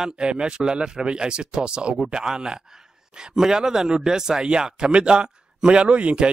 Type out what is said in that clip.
Ee meesha lala rabay ay si toosa ugu dhacaan. Magaaladan Odessa ayaa ka mid ah magaalooyinka.